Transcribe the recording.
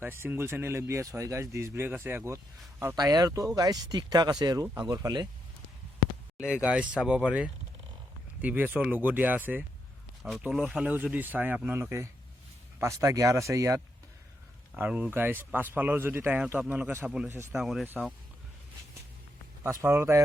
Guys, single channel ABS হয় guys, disc brake আছে আগত আৰু টায়াৰটো গাইজ ঠিক ঠাক আছে। আৰু আগৰ ফালে গাইজ চাব পাৰে, টিভিএছৰ লগো দিয়া আছে। আৰু তলৰ ফালেও যদি চাই আপোনালোকে, পাঁচটা গিয়াৰ আছে ইয়াত। আৰু গাইজ, পাছফালৰ যদি টায়াৰটো আপোনালোকে চাবলৈ চেষ্টা কৰে, চাওক পাছফালৰ টায়াৰ।